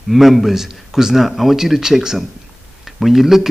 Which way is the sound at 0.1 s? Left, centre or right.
Centre.